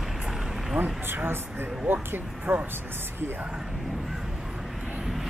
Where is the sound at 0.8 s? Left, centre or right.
Right.